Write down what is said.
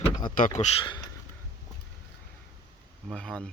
А також Меган.